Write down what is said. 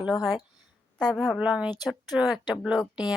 হয়। তাই ভাবলাম এই ছোট্ট একটা ব্লগ নিয়ে।